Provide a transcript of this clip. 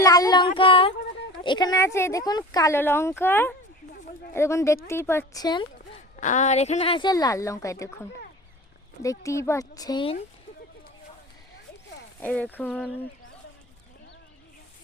লাল লঙ্কা, এখানে আছে দেখুন কালো লঙ্কা, দেখুন দেখতেই পাচ্ছেন। আর এখানে আছে লাল লঙ্কা, দেখুন দেখতেই পাচ্ছেন। এই দেখুন।